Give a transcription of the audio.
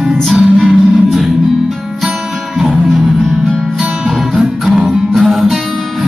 真應，我們無不覺得。